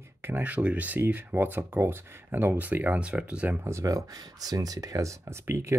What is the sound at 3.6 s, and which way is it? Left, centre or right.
Speech, right.